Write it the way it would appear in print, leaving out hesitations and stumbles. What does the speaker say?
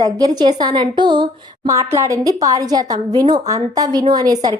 దగ్గర చేశానంటూ మాట్లాడింది పారిజాతం. విను, అంతా విను అనేసరికి.